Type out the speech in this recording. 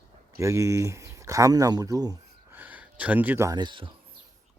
여기 감나무도 전지도 안 했어.